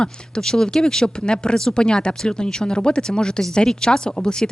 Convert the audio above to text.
То в чоловіків, якщо б не призупиняти, абсолютно нічого не робити, це може за рік часу облисіти.